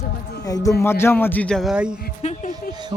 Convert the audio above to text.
একদম মাঝামাঝি জায়গায়।